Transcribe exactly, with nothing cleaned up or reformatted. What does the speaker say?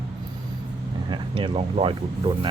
นะฮะเนี่ยลองรอยโดน